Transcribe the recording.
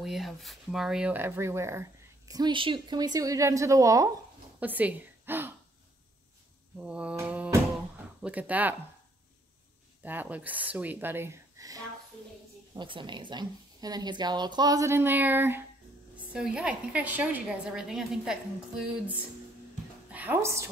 We have Mario everywhere. Can we see what we've done to the wall? Let's see. Whoa, look at that. That looks sweet, buddy. That looks amazing. Looks amazing. And then he's got a little closet in there. So yeah, I think I showed you guys everything. I think that concludes the house tour.